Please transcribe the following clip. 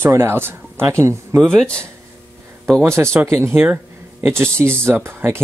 Thrown out. I can move it, but once I start getting here, it just seizes up. I can't.